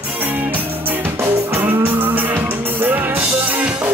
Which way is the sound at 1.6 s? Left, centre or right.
Right.